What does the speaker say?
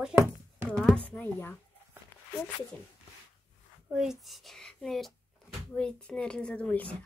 Очень классная. Ну, кстати, вы, наверное, задумались,